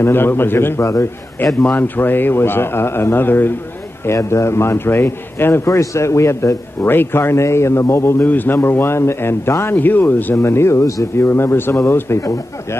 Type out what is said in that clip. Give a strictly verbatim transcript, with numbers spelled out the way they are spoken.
Was his brother. Ed Montre was Wow. uh, another Ed uh, Montre. And, of course, uh, we had uh, Ray Carney in the Mobile News number one and Don Hughes in the news, if you remember some of those people. Yeah.